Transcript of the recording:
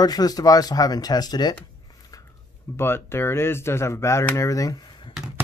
For this device, I haven't tested it, but there it is. It does have a battery and everything.